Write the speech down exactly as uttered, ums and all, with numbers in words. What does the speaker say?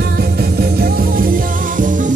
โดนหลอกเอา